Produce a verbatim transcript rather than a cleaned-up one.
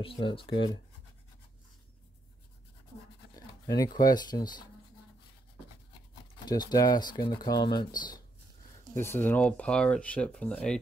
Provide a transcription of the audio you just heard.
So that's good. Any questions? Just ask in the comments. This is an old pirate ship from the